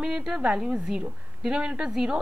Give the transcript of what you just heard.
Denominator value is 0. Denominator 0.